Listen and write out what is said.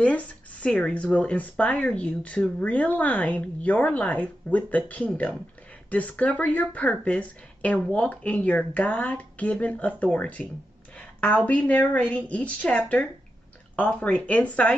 This series will inspire you to realign your life with the kingdom, discover your purpose, and walk in your God-given authority. I'll be narrating each chapter, offering insight.